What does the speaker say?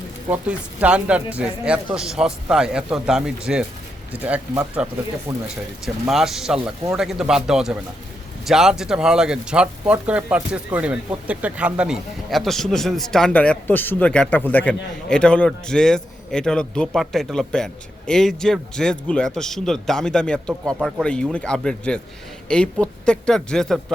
কত standard dress, এত সস্তায় এত দামি ড্রেস, যেটা একমাত্র আপনাদেরকে পূর্ণিমা শাড়ি দিচ্ছে। মাশাআল্লাহ, কোনোটা কিন্তু বাদ দেওয়া যাবে না। যার যেটা ভালো লাগে ঝটপট করে পারচেস করে নেবেন। প্রত্যেকটা খানদানি এত সুন্দর সুন্দর স্ট্যান্ডার্ড, এত সুন্দর গ্যাটটা ফুল দেখেন। এটা হলো ড্রেস, এটা হলো দোপাট্টা, এটা হলো প্যান্ট। এই যে ড্রেসগুলো এত সুন্দর দামি দামি, এত কপার করে unique update dress, এই প্রত্যেকটা ড্রেসের।